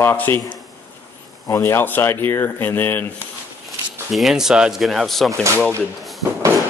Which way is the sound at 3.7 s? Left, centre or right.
Centre.